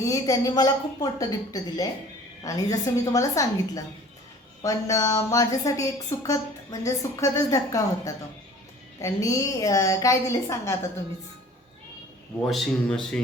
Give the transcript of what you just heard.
त्यांनी मला खूप मोठं गिफ्ट दिलं आहे आणि जसं मी तुम्हाला सांगितलं, पण माझ्यासाठी एक सुखद म्हणजे सुखदच धक्का होता तो. त्यांनी काय दिले सांगा आता तुम्हीच. Washing machine.